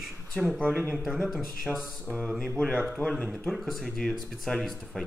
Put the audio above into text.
Тема управления интернетом сейчас наиболее актуальна не только среди специалистов.